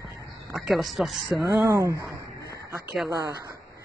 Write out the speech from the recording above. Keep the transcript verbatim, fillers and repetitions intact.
Aquela situação, aquela.